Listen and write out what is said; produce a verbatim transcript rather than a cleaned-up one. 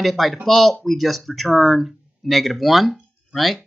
It by default, we just return negative one, right?